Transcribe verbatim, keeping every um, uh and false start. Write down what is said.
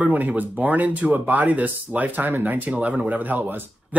When he was born into a body this lifetime in nineteen eleven or whatever the hell it was.